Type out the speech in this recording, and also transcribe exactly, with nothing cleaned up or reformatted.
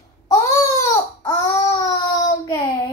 Oh, okay.